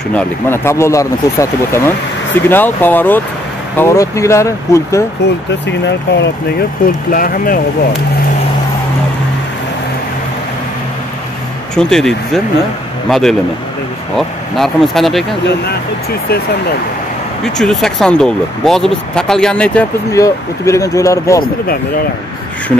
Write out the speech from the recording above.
Tushunarli. Mana tablolarni ko'rsatib o'taman. Signal, поворот, поворотник lari, pulti. Pulti, signal, поворотнigi, pultlar hamma yog'i bor. Cho'ntak deysiz, modelini. Hop, narximiz qanaqa ekan? Narxi $380. $380. Ba'zi biz taqalganini aytyapmizmi yo o'tib bergan joylari bormi? Kelishtirib ham bera olamiz.